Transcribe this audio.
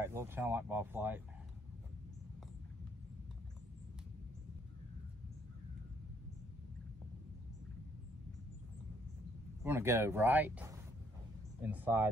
Right, little channellock ball flight. We're gonna go right inside.